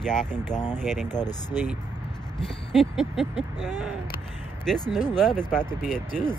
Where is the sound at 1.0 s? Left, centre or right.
Centre.